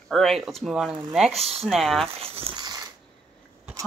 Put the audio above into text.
Alright, let's move on to the next snack.